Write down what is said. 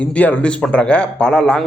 India release பண்ணுறாங்க. பல language.